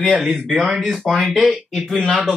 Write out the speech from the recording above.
Is beyond this point A, it will not